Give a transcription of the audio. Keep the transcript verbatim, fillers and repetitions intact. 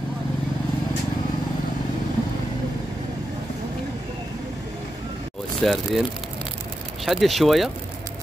والسردين شحال ديال الشوايه؟